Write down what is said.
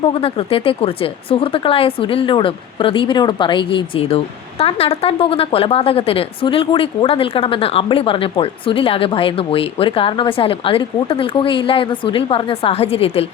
പോകുന്ന കൃത്യത്തെക്കുറിച്ച് സുഹൃത്തുക്കളായ സുനിലിനോടും പ്രദീപിനോടും പറയുകയും ചെയ്തു. താൻ നടത്താൻ പോകുന്ന കൊലപാതകത്തിന് സുനിൽ കൂടി കൂടെ നിൽക്കണമെന്ന് അമ്പിളി പറഞ്ഞപ്പോൾ സുനിലാകെ ഭയന്നുപോയി. ഒരു കാരണവശാലും അതിന് കൂട്ടു നിൽക്കുകയില്ല എന്ന് സുനിൽ പറഞ്ഞ സാഹചര്യത്തിൽ